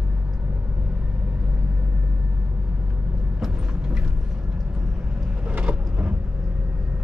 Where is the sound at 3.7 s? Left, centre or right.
Centre.